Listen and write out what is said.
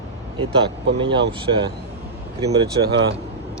І так, поміняв ще, крім рычага,